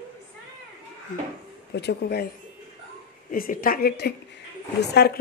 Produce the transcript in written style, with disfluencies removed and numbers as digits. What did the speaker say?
Bojoku kae. Isi tak tik glusar.